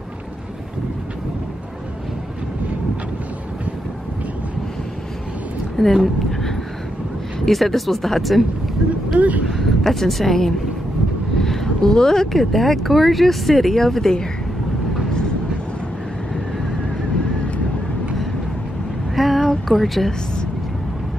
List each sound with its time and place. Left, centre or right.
5.8 s speech: centre
7.4 s speech: centre
9.1 s speech: right
9.5 s a woman's voice: centre
19.1 s a sound: centre
19.7 s speech: centre